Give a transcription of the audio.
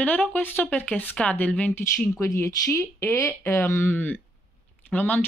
Congelerò questo perché scade il 25/10 e lo mangio.